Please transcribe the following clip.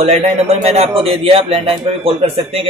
Landline number मैंने आपको दे दिया, आप लैंडलाइन पर भी कॉल कर सकते हैं।